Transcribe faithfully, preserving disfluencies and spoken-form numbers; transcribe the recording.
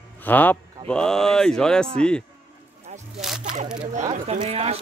Rapaz, olha assim. Acho que ela é Eu também acho.